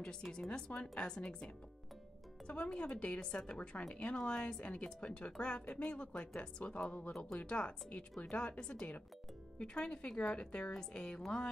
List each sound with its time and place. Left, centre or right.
0.3 s speech: left